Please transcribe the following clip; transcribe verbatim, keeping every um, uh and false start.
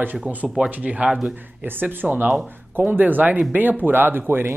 Com suporte de hardware excepcional, com um design bem apurado e coerente.